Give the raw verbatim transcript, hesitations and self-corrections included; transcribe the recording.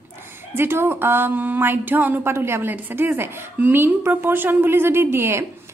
যিটো মাধ্য অনুপাত উলিয়াবলৈ দিছে, ঠিক আছে? মিন প্ৰপৰ্চন বুলি যদি দিয়ে।